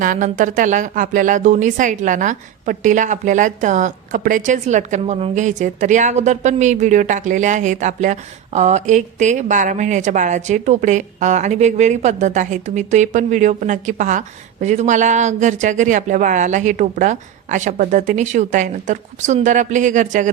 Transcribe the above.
नंतर त्याला आपल्याला दोन्ही साईडला ना पट्टीला आपल्याला कपड्याचेच लटकन म्हणून घ्यायचे. तर या अगोदर पण मी व्हिडिओ टाकलेले आहेत आपल्या 1 ते 12 महिन्याच्या बाळाचे टोपडे आणि वेगवेगळी पद्धत आहे. तुम्ही ते पण व्हिडिओ नक्की पहा, म्हणजे तुम्हाला घरच्या घरी आपल्या बाळाला हे टोपडं अशा पद्धतीने शिवता येणार. तर खूप सुंदर आपले हे घरच्या घरी.